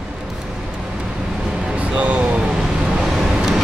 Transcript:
So.